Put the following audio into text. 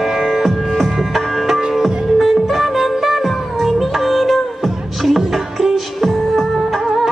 ನಂದನಂದನ ನೀನು ಶ್ರೀಕೃಷ್ಣ.